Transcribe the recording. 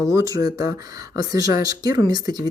Омолоджує та освіжає шкіру, містить.